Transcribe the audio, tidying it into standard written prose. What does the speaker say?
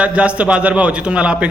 जास्त बाजारभावाची तुम्हाला अपेक्षा.